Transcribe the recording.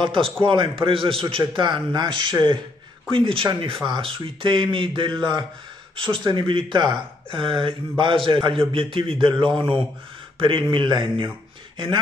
Alta Scuola Impresa e Società nasce 15 anni fa sui temi della sostenibilità in base agli obiettivi dell'ONU per il millennio e